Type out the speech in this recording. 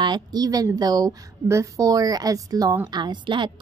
even though, before, as long as. Lahat.